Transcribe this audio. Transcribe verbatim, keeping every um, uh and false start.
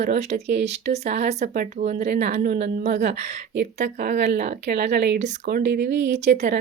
ಬರೋ ಅಷ್ಟೊತ್ತಿಗೆ ಎಷ್ಟು ಸಾಹಸ ಪಟ್ವು ಅಂದರೆ, ನಾನು ನನ್ನ ಮಗ ಎತ್ತಕ್ಕಾಗಲ್ಲ, ಕೆಳಗಡೆ ಇಳಿಸ್ಕೊಂಡಿದ್ದೀವಿ, ಈಚೆ ಥರ.